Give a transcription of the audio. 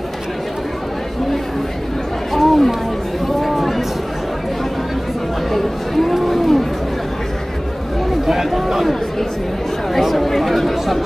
Oh my God. Oh, I want to get that. Sorry.